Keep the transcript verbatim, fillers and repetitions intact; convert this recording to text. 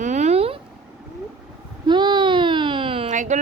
হুম, এগুলো।